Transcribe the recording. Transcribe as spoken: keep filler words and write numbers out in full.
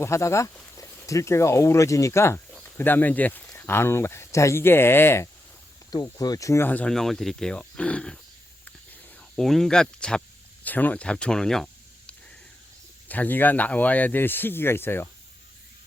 하다가 들깨가 어우러지니까 그 다음에 이제 안 오는 거야. 자, 이게 또 그 중요한 설명을 드릴게요. 온갖 잡초는, 잡초는요, 자기가 나와야 될 시기가 있어요.